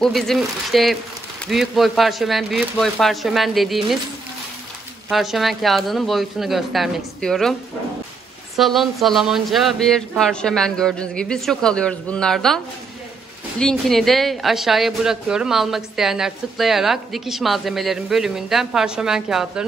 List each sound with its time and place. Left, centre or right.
0.0 s speech: centre
5.1 s speech: centre
8.5 s speech: centre
13.6 s speech: centre